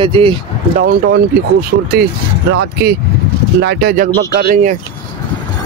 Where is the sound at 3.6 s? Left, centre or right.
Right.